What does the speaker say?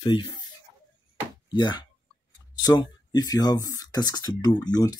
5. Yeah. So if you have tasks to do, you won't.